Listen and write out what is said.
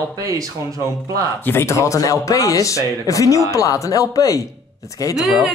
LP is gewoon zo'n plaat. Je weet toch wat een LP is? Een vinylplaat, een LP. Dat ken je toch wel?